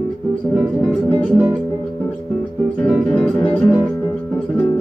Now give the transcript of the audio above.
(no speech)